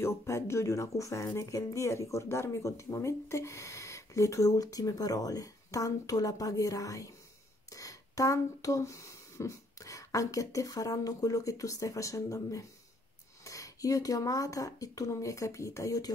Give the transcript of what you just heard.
O peggio di un acufene che è lì a ricordarmi continuamente le tue ultime parole. Tanto la pagherai. Tanto anche a te faranno quello che tu stai facendo a me. Io ti ho amata e tu non mi hai capita. Io ti ho